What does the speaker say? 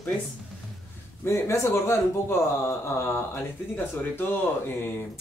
Pez. Me hace acordar un poco a la estética, sobre todo.